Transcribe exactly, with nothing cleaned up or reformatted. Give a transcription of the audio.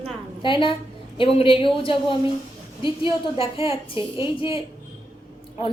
তাই না? এবং রেগেও যাব আমি। দ্বিতীয়ত দেখা যাচ্ছে এই যে।